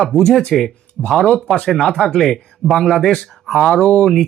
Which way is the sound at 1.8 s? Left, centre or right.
Centre.